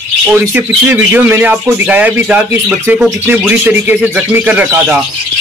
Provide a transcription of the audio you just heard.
और इससे पिछले वीडियो में मैंने आपको दिखाया भी था कि इस बच्चे को कितने बुरी तरीके से जख्मी कर रखा था।